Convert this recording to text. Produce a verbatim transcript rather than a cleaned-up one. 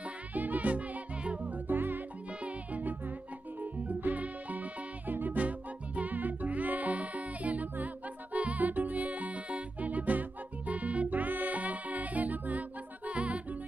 Yɛlɛma yɛlɛ o ja dunya ye yɛlɛma lale. Yɛlɛma ko fila dunya. Yɛlɛma ko saba dunya. Yɛlɛma ko fila. Yɛlɛma ko saba dunya.